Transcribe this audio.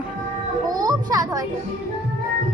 খুব স্বাদ হয় খেতে।